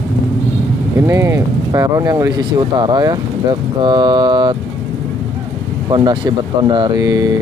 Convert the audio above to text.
Ini peron yang di sisi utara ya, deket fondasi beton dari